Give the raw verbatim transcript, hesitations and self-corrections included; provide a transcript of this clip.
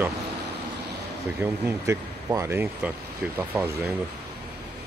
Isso aqui é um T quarenta que ele tá fazendo.